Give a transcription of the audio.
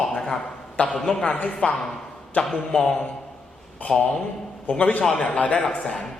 นะครับ แต่ผมต้องการให้ฟังจากมุมมอง ของผมกับพี่ชอนเนี่ยรายได้หลักแสน